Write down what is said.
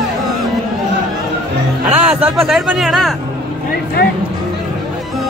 ಅಣ್ಣ ಸ್ವಲ್ಪ ಸೈಡ್ ಬನ್ನಿ ಅಣ್ಣ.